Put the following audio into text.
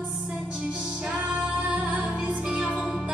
Sete chaves, minha vontade.